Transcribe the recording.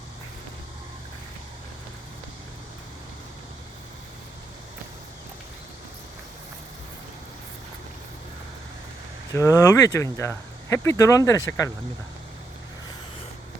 저 위에 저 이제 햇빛 들어오는 데는 색깔이 납니다.